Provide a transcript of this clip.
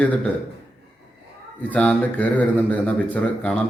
ചെയ്തിട്ട് ഈ ചാനൽ കയറി വരുന്നുണ്ട് എന്ന പിക്ചർ കാണാൻ.